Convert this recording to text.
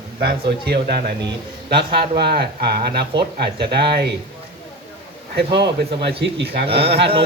ด้านโซเชียลด้านอันนี้ และคาดว่าอนาคตอาจจะได้ ให้พ่อเป็นสมาชิกอีกครั้งหนึ่งถ้าน